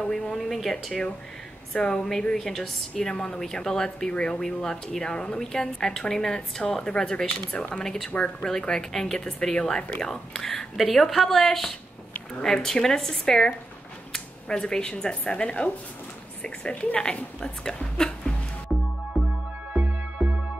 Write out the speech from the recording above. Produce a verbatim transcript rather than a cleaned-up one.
We won't even get to. So maybe we can just eat them on the weekend, but let's be real, we love to eat out on the weekends. I have twenty minutes till the reservation, so I'm gonna get to work really quick and get this video live for y'all. Video published! I have two minutes to spare. Reservations at seven oh, six fifty-nine. Let's go.